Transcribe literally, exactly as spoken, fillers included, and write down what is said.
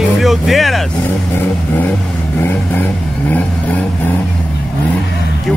Mildeiras. Que o